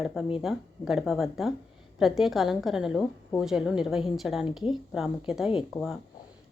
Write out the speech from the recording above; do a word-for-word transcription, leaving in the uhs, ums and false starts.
గడప మీద, గడప వద్ద ప్రత్యేక అలంకరణలు, పూజలు నిర్వహించడానికి ప్రాముఖ్యత ఎక్కువ.